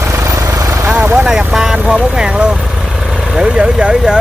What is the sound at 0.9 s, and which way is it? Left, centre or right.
Speech, right.